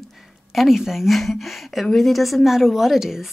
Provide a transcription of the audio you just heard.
Anything. It really doesn't matter what it is.